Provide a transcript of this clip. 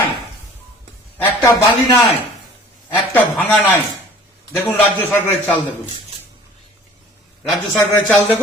একটা বালি নাই, একটা ভাঙা নাই। দেখুন রাজ্য সরকারের চাল দেখুন, রাজ্য সরকারের চাল দেখুন।